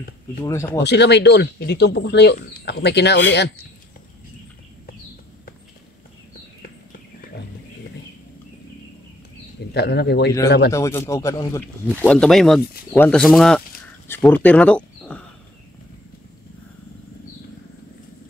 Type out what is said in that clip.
Dulo sa kuha. O sila may dool. Dito po ko layo. Ako may kinaulian. Pinta na lang kay way kalaban. Tawag kang kaukan on good. Kuan ta bay mag kuan ta sa mga supporter na to.